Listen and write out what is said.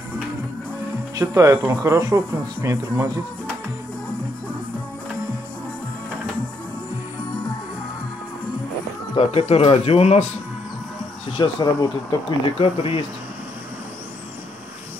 Читает он хорошо, в принципе, не тормозит. Так, это радио у нас. Сейчас работает, такой индикатор есть.